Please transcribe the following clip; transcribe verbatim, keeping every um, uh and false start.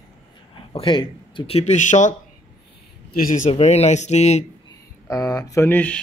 Okay, to keep it short, this is a very nicely uh, furnished.